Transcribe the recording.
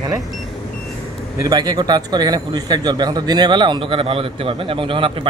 এখানে যদি বাইকে কেউ টাচ করে এখানে পুলিশ লাইট জ্বলবে। এখন তো দিনের বেলা অন্ধকারে ভালো দেখতে পারবেন। এবং যখন আপনি